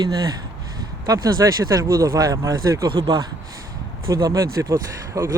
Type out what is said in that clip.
Tamten zdaje się też budowałem, ale tylko chyba fundamenty pod